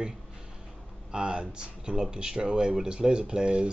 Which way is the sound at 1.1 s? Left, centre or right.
Right.